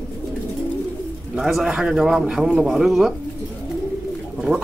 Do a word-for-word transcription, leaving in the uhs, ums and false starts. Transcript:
اللي عايز اي حاجة يا جماعة من الحمام اللي بعرضه ده، الرقم.